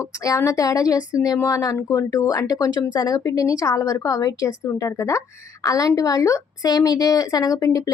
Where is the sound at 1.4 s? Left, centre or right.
Left.